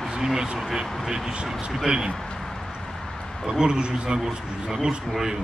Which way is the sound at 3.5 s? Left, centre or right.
Right.